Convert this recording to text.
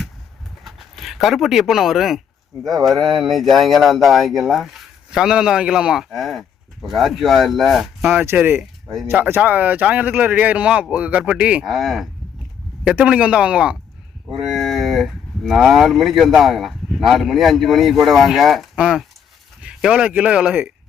கருப்பட்டி எப்போண்ணா வரும்? இந்த வரேன், இன்னைக்கு சாயங்காலம் வந்தால் வாங்கிக்கலாம். சாயந்தரம் தான் வாங்கிக்கலாமா? ஆ, இப்போ காய்ச்சி வா இல்லை. ஆ சரி. சாயங்காலத்துக்குள்ளே ரெடி ஆயிருமா கருப்பட்டி? ஆ. எத்தனை மணிக்கு வந்தால் வாங்கலாம்? ஒரு 4 மணிக்கு வந்தால் வாங்கலாம். 4 மணி 5 மணிக்கு கூட வாங்க. ஆ, எவ்வளோ கிலோ எவ்வளோ?